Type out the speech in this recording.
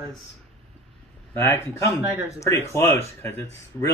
But I can come pretty close because it's really.